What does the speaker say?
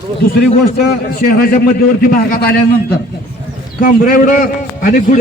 दुसरी गोष्ट, शहराच्या मध्यवर्ती भागात आल्यानंतर कमरेएवढं आणि गुड.